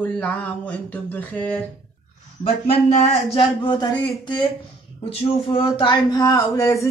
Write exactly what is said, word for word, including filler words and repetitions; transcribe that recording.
كل عام وأنتم بخير. بتمنى تجربوا طريقتي وتشوفوا طعمها ولذتها.